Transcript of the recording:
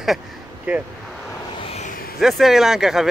כן. זה סרי לנקה, חברים.